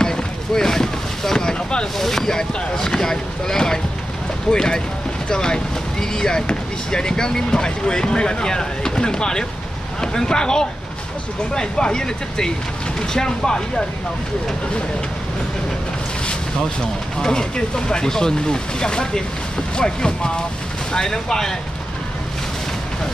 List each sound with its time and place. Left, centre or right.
0.0 s boat: centre
2.0 s speech: centre
17.2 s speech: centre